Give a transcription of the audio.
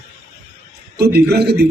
તો દીકરા કે.